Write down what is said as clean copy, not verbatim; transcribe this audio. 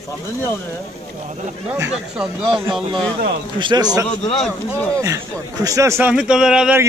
Sandığı niye alıyor ya? Ne yapacak sandığı, Allah Allah. Kuşlar sandıkla beraber.